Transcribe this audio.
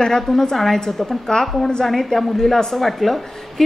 घरातूनच आणायचं होतं, पण का कोण जाणे त्या मुलीला असं वाटलं की.